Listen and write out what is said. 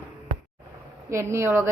ಎಣ್ಣೆಯೊಳಗೆ.